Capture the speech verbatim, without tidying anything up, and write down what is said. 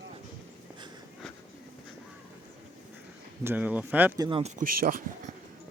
Джерело Фердінанд в кущах.